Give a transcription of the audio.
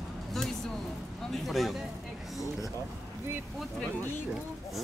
2, 1. Vamos agora aqui ver outro amigo.